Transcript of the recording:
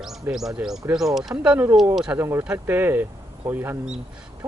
네, 맞아요. 그래서 3단으로 자전거를 탈 때 거의 한